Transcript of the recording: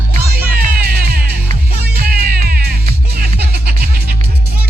Oh yeah! Oh yeah!